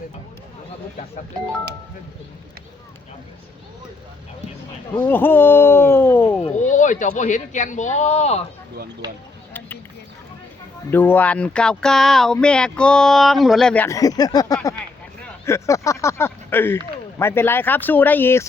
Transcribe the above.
รู้จักกัน โอ้โห โอ้ย เจ้าบ่เห็นแก่นบ่ ด่วน ด่วน ด่วน 99 แม่กลอง หลุดแล้วแบบ ไม่เป็นไรครับ สู้ได้อีก